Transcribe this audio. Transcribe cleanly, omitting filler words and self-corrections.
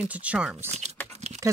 Into charms. Because